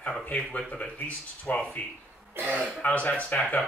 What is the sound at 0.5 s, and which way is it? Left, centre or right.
Speech, left.